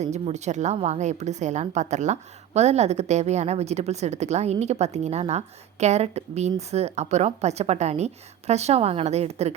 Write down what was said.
செஞ்சு முடிச்சிடலாம். வாங்க எப்படி செய்யலான்னு பார்த்துடலாம். முதல்ல அதுக்கு தேவையான வெஜிடபிள்ஸ் எடுத்துக்கலாம். இன்றைக்கி பார்த்தீங்கன்னா நான் கேரட், பீன்ஸு, அப்புறம் பச்சை பட்டாணி ஃப்ரெஷ்ஷாக வாங்கினதை எடுத்திருக்கேன்.